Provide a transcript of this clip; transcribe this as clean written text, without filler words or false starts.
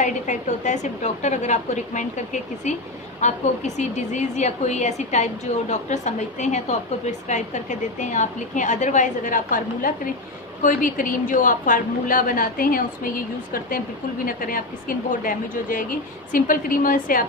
Side effect होता है। सिर्फ डॉक्टर अगर आपको रिकमेंड करके आपको किसी डिज़ीज़ या कोई ऐसी टाइप जो डॉक्टर समझते हैं तो आपको प्रिस्क्राइब करके देते हैं, आप लिखें। अदरवाइज़ अगर आप फार्मूला करें, कोई भी क्रीम जो आप फार्मूला बनाते हैं उसमें ये यूज़ करते हैं, बिल्कुल भी ना करें, आपकी स्किन बहुत डैमेज हो जाएगी। सिंपल क्रीम से आप।